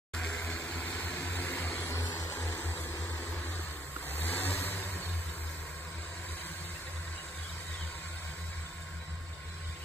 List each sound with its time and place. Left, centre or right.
0.8 s vehicle: left
2.2 s a sound: left
4.1 s vehicle: left